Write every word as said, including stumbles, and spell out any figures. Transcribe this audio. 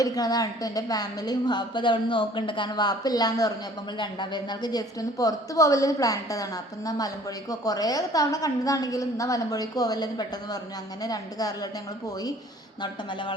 ഇരിക്കണതാണ് കേട്ടോ എന്റെ ഫാമിലി. വാപ്പ അത് അവിടെ നോക്കുന്നുണ്ട്, കാരണം വാപ്പ ഇല്ലാന്ന് പറഞ്ഞു. അപ്പം നമ്മൾ രണ്ടാം പെരുന്നാൾക്ക് ജസ്റ്റ് ഒന്ന് പുറത്ത് പോവല്ലെന്ന് പ്ലാൻ ഇട്ടതാണ്. അപ്പം എന്നാൽ മലമ്പുഴയ്ക്ക് കുറേ തവണ കണ്ടതാണെങ്കിലും എന്നാൽ മലമ്പുഴയ്ക്ക് പോവല്ലെന്ന് പെട്ടെന്ന് പറഞ്ഞു. അങ്ങനെ രണ്ട് കാറിലോട്ട് ഞങ്ങൾ പോയി. നൊട്ടമല.